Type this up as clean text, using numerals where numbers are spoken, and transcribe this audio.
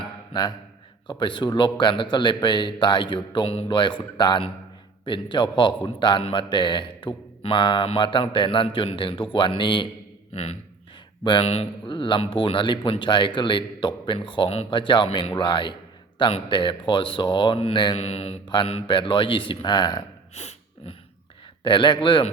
นะ ก็ไปสู้รบกันแล้วก็เลยไปตายอยู่ตรงดอยขุนตาล เป็นเจ้าพ่อขุนตาลมาแต่ทุกมาตั้งแต่นั้นจนถึงทุกวันนี้ เมืองลำพูนหริภุญชัยก็เลยตกเป็นของพระเจ้าเมงราย ตั้งแต่พ.ศ. 1825 แต่แรกเริ่ม